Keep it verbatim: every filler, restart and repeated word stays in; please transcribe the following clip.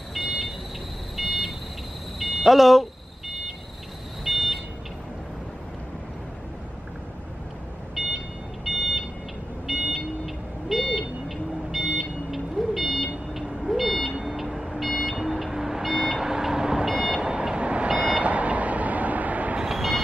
Hallo.